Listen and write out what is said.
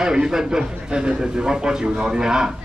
还有一份，对对对对对，我补一份予你啊。